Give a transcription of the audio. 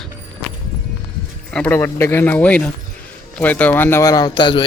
આપણે વડનગરના હોય ને તો અવારનવાર આવતા જ હોય.